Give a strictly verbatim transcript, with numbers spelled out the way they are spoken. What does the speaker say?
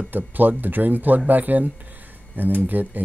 Put the plug, the drain plug back in, and then get a